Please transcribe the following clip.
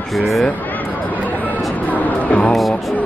觉，然后。